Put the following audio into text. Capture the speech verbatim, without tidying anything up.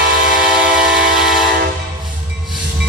(no speech)